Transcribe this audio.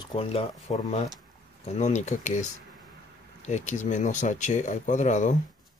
Con la forma canónica, que es x menos h al cuadrado.